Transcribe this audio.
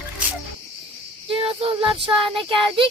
Dinozorlar şahane geldik.